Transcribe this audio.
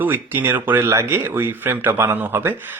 ওই টিনের উপরে লাগিয়ে ওই ফ্রেমটা বানানো হবে।